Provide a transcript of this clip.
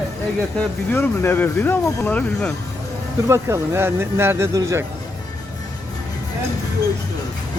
EGT biliyorum ne verdiğini ama bunları bilmem. Dur bakalım ya nerede duracak. En büyüğü o işte.